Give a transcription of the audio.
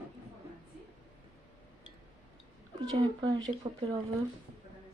Idziemy po ręcznik papierowy.